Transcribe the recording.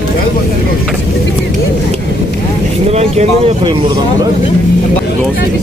Şimdi ben kendim yapayım buradan Murat. %18.